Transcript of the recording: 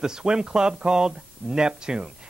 The swim club called Neptune.